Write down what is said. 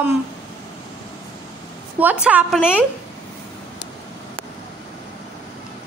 What's happening?